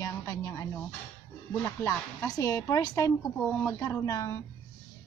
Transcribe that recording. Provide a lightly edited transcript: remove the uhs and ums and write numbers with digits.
Ang kanyang ano, bulaklak. Kasi first time ko pong magkaroon ng